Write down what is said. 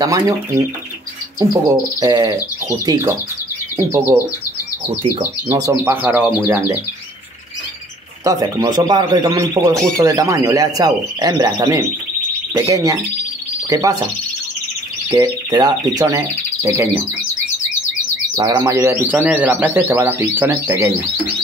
Tamaño un poco justico, un poco justico. No son pájaros muy grandes. Entonces, como son pájaros que toman un poco justo de tamaño, le ha echado hembras también pequeñas, ¿qué pasa? Que te da pichones pequeños. La gran mayoría de pichones de las veces te va a dar pichones pequeños.